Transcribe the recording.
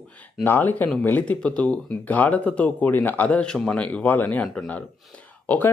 నాలికను మెలితిప్పుతూ గాఢతతో కూడిన అదర చుమ్మనం ఇవ్వాలని అంటున్నారు. ఒక.